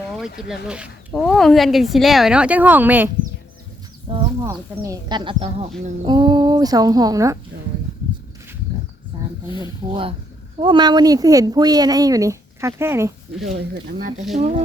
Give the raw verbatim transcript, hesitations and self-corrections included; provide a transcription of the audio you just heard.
อ้ยกินแล้วลูก โอ้เฮือนกันสิแล้วเนาะจังห้องแม่ สองห้องจะมีกันเอาต่อห้องหนึ่ง โอ้สองห้องเนาะ โดยสารของเฮือนครัว โอ้มาวันนี้คือเห็นผู้เย็นอันนี้อยู่นี่คักแท้นี่ โดยเหือนอามาแต่เฮือน